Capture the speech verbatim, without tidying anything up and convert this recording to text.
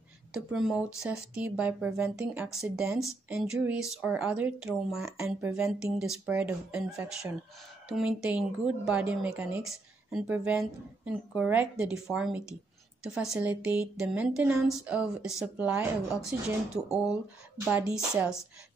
To promote safety by preventing accidents, injuries, or other trauma and preventing the spread of infection. To maintain good body mechanics and prevent and correct the deformity. To facilitate the maintenance of a supply of oxygen to all body cells.